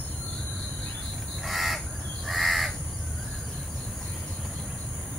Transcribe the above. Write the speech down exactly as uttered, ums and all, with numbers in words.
(no speech)